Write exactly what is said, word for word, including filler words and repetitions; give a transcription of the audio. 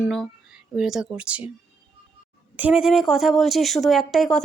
বিরোধিতা করছি। থেমে থেমে কথা বলছি, শুধু একটাই কথা।